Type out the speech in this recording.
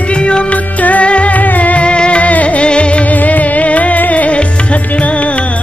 गियो मुते सजना।